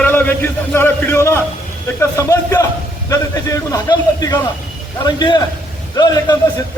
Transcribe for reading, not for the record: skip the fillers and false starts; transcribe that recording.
वेठीस धरणाऱ्या पीडीओला एक तर समज द्या, नाही त्याची इकडून हकालपट्टी करा. कारण की जर एखादा शेतकरी